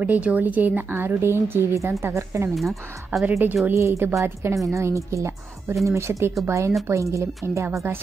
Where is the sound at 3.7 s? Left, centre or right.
Right.